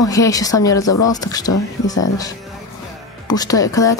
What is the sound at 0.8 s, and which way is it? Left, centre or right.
Speech, left.